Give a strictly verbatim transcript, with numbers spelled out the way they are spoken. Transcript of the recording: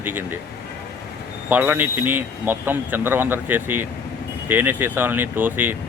దిగింది. పళ్ళని తిని మొత్తం చిందరవందర చేసి, తేనె సీసాల్ని తోసి.